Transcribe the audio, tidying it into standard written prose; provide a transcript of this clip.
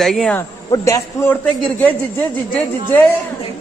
रह गए हैं। वो डेस्क फ्लोर ते गिर गए जीजे जीजे जीजे।